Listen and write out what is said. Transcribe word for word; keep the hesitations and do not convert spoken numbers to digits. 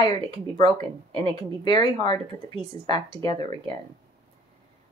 It can be broken, and it can be very hard to put the pieces back together again.